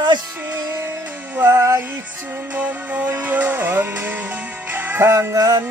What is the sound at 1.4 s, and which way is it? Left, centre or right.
Music, right.